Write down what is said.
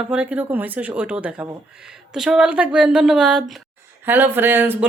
তারপরে কীরকম হয়েছে ওইটাও দেখাবো। তো সবাই ভালো থাকবেন, ধন্যবাদ। Hello friends.